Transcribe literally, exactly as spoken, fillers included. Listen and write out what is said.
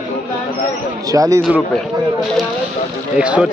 चालीस रुपये, एक सौ।